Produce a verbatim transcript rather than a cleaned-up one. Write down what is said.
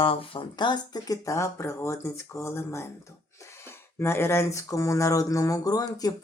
Фантастики та пригодницького елементу. На іранському народному ґрунті.